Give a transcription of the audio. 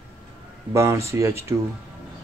Bond CH2.